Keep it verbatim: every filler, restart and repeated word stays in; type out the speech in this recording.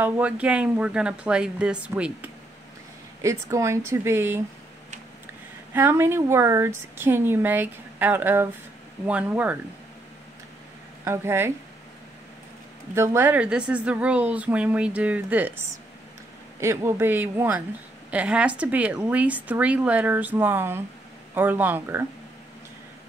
What game we're gonna play this week. It's going to be, how many words can you make out of one word? Okay. The letter, this is the rules when we do this. It will be one. It has to be at least three letters long or longer.